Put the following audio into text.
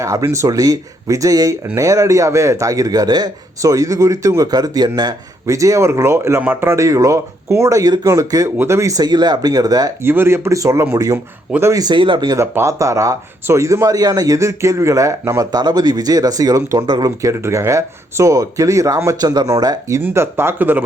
அப்படின்னு சொல்லி விஜயை நேரடியாகவே தாக்கியிருக்காரு. ஸோ இது குறித்து உங்கள் கருத்து என்ன? விஜய் அவர்களோ இல்லை மற்ற நடிகர்களோ கூட இருக்கவங்களுக்கு உதவி செய்யலை அப்படிங்கிறத இவர் எப்படி சொல்ல முடியும்? உதவி செய்யலை அப்படிங்கிறத பார்த்தாரா? ஸோ இது மாதிரியான எதிர்கேள்விகளை நம்ம தளபதி விஜய் ரசிகர்களும் தொண்டர்களும் கேட்டுட்டு இருக்காங்க. ஸோ கிளி ராமச்சந்திரனோட இந்த தாக்குதலை.